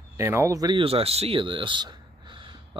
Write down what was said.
And all the videos I see of this,